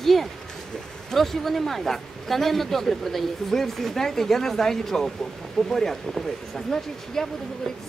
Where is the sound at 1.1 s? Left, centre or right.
Centre.